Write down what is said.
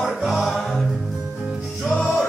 Що